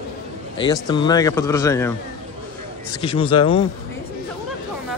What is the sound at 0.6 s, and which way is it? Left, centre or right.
Speech, centre.